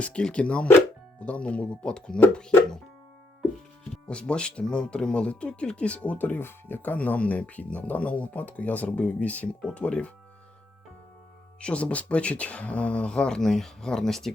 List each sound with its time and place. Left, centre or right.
0.0 s speech: left
4.1 s speech: centre
11.6 s speech: left; by 14.3 s centre